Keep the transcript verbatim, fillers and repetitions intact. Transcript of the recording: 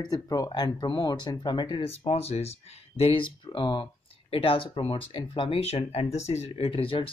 The pro and promotes inflammatory responses. There is uh, it also promotes inflammation, and this is it results.